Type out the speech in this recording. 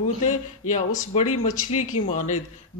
या उस बड़ी मछली की मानिंद।